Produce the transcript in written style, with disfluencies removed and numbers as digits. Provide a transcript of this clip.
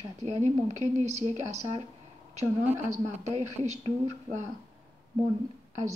یعنی ممکن نیست یک اثر چنان از مبدأ خویش دور و.